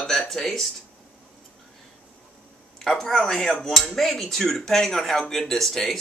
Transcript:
That taste. I'll probably have one, maybe two, depending on how good this tastes.